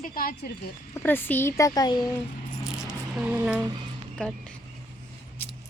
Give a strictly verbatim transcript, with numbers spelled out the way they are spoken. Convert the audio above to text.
காய்ச்சிருக்கு. அப்புறம் சீத்தாக்காய் அதெல்லாம் கட்.